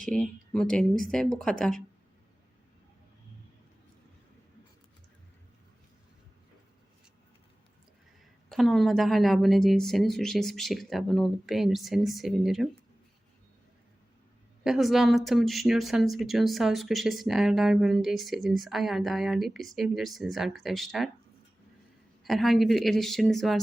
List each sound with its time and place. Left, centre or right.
0.0 s speech: centre
8.4 s speech: centre
14.6 s speech: centre
22.2 s speech: centre